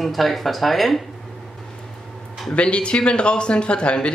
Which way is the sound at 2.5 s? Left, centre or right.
Left.